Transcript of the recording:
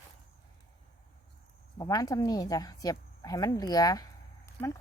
ประมาณส่ำนี้จ้ะ เสียบให้มันเหลือ มัน